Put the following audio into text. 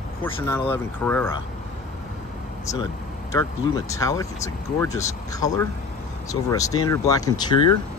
Porsche 911 Carrera. It's in a dark blue metallic. It's a gorgeous color. It's over a standard black interior.